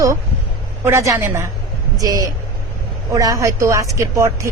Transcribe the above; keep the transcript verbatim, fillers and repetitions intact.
ওরা জানে না যে ওরা হয়তো আজকের পর থেকে।